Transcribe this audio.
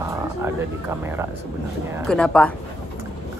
Ada di kamera sebenarnya. Kenapa?